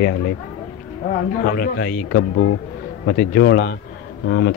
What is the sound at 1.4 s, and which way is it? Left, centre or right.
Speech, left.